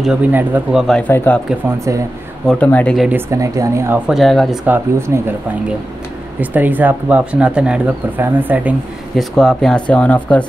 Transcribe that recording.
जो भी नेटवर्क होगा वाईफाई का आपके फ़ोन से ऑटोमेटिकली डिस्कनेक्ट यानी ऑफ हो जाएगा, जिसका आप यूज़ नहीं कर पाएंगे। इस तरीके से आपके पास ऑप्शन आता है network performance setting, जिसको आप यहाँ से ऑन ऑफ कर।